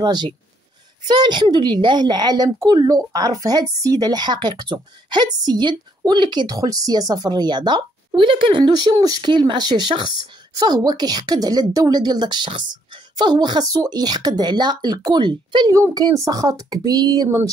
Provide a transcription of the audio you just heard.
الدراجي. فالحمد لله العالم كله عرف هذا السيد على حقيقته. هذا السيد واللي كيدخل السياسة في الرياضة، وإلا كان عنده شي مشكل مع شي شخص فهو كيحقد على الدولة ديال داك الشخص، فهو خاصو يحقد على الكل. فاليوم كاين سخط كبير من.